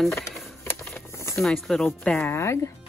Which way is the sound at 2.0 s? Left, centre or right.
Left.